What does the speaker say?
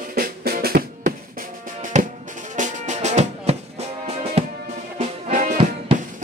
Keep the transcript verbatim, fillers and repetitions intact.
(no speech)